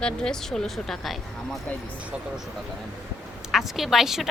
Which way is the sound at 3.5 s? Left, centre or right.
Centre.